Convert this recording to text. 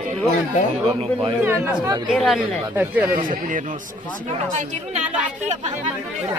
Phone गर्नुभयो, यसको लागि धेरै धेरै धन्यवाद दिन चाहन्छु। दर्शकवृन्द हेर्नुहोस्, खुसीको आँसु।